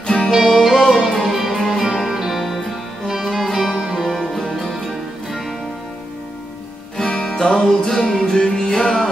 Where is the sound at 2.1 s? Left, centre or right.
Centre.